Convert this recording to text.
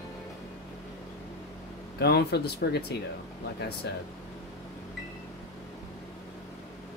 Going for the Sprigatito, like I said.